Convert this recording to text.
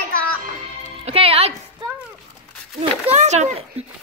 Okay, I stop. No, stop it.